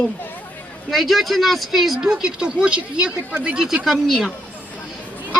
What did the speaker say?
Найдете нас в Фейсбуке, кто хочет ехать, подойдите ко мне.